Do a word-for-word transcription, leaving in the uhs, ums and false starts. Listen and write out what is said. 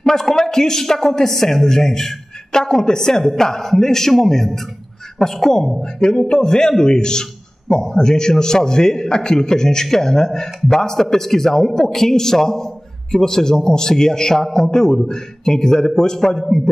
Mas como é que isso está acontecendo, gente? Está acontecendo? Tá, neste momento. Mas como? Eu não estou vendo isso. Bom, a gente não só vê aquilo que a gente quer, né? Basta pesquisar um pouquinho só que vocês vão conseguir achar conteúdo. Quem quiser depois pode.